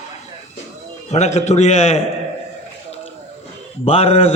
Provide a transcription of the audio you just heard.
வணக்கத்துடைய பாரத.